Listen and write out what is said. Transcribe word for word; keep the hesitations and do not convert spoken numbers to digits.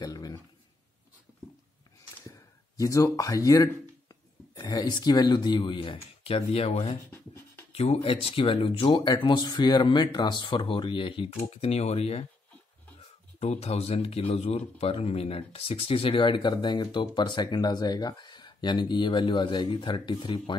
Kelvin. ये जो higher है इसकी वैल्यू दी हुई है, क्या दिया हुआ है, क्यू एच की वैल्यू जो एटमॉस्फेयर में ट्रांसफर हो रही है हीट, वो कितनी हो रही है, two thousand kilo joule per minute. Sixty से डिवाइड कर देंगे तो पर सेकंड आ जाएगा, यानी कि ये वैल्यू आ जाएगी thirty three point.